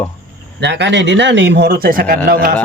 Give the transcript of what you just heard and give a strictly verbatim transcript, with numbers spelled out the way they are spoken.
Na kani di na ni mahurot sa isa ka adlaw nga.